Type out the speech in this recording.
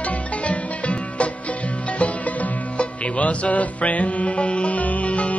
He was a friend.